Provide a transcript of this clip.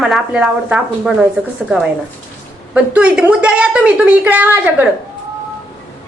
मला आपल्याला आवडतं, आपण बनवायचं कसं कवायना. पण तू इथे मुद्द्या या, तुम्ही तुम्ही इकडे या माझ्याकडं.